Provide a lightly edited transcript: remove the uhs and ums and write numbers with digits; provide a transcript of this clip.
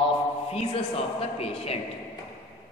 Of feces of the patient.